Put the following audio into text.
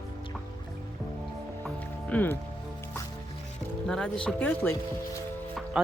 Наразі ще кислий.